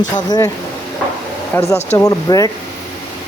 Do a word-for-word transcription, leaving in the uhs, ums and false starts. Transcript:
সাথে adjustable break.